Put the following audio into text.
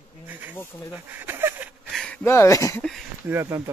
Dale. Mira tanto.